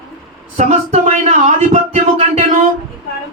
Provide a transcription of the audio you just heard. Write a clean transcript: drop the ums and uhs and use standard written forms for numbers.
సమస్తమైన ఆధిపత్యము కంటెను.